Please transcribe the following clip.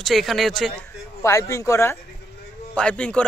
হচ্ছে এখানে হচ্ছে পাইপিং করা।